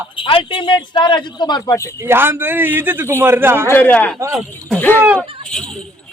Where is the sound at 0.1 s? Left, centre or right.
Left.